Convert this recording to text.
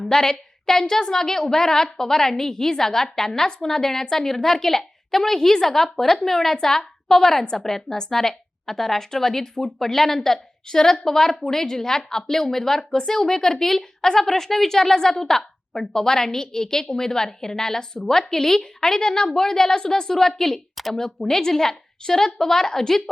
आमदार आहेत, त्यांच्याच मागे उभ्या राहत पवारांनी ही जागा त्यांनाच पुन्हा देण्याचा निर्धार केलाय. त्यामुळे ही जागा परत मिळवण्याचा पवारांचा प्रयत्न असणार आहे. आता राष्ट्रवादीत फूट पडल्यानंतर शरद पवार पुणे जिल्ह्यात आपले उमेदवार कसे उभे करतील असा प्रश्न विचारला जात होता. पण पवारांनी एक एक उमेदवार हेरण्याला सुरुवात केली आणि त्यांना बळ द्यायला सुद्धा सुरुवात केली. त्यामुळे पुणे जिल्ह्यात शरद पवार अजित